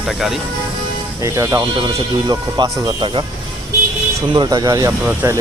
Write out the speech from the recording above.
একটা গাড়ি, এটা ডাউন পেমেন্ট হচ্ছে 2,05,000 টাকা। সুন্দর একটা গাড়ি, আপনারা চাইলে।